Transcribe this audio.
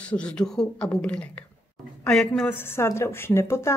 vzduchu a bublinek. A jakmile se sádra už nepotáhne,